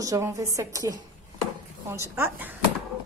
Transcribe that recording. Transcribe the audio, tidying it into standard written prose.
Já vamos ver se aqui. Onde... Ai!